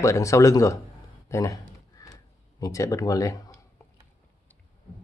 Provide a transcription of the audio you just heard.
Ở đằng sau lưng rồi. Đây này, mình sẽ bật nguồn lên.